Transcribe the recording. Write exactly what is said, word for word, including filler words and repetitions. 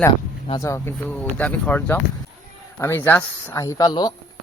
নাযাওঁ, কিন্তু এতিয়া আমি ঘৰত যাওঁ। আমি জাষ্ট আহি পালোঁ।